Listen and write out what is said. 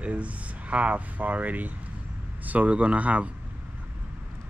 Is half already, so we're gonna have.